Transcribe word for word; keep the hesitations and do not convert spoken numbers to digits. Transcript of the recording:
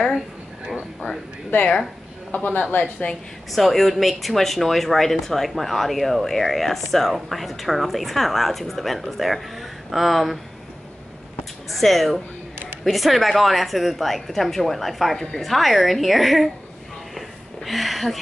There, up on that ledge thing. So it would make too much noise right into like my audio area. So I had to turn off the, it's kind of loud too because the vent was there. Um, so we just turned it back on after the like the temperature went like five degrees higher in here. Okay.